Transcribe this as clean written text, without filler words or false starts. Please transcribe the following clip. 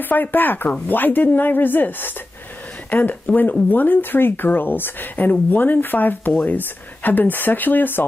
Fight back? Or why didn't I resist? And when 1 in 3 girls and 1 in 5 boys have been sexually assaulted,